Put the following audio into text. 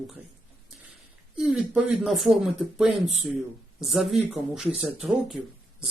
Україні. І, відповідно, оформити пенсію за віком у 60 років.